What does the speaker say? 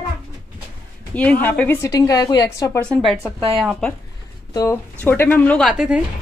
ये यहाँ पे भी सिटिंग का है, कोई एक्स्ट्रा पर्सन बैठ सकता है यहाँ पर। तो छोटे में हम लोग आते थे।